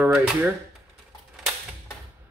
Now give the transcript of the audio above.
Right here.